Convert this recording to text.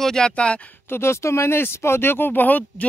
हो जाता है। तो दोस्तों मैंने इस पौधे को बहुत।